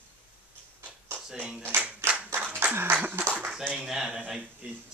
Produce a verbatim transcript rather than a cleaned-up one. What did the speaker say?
Saying that, uh, saying that, I, I- it.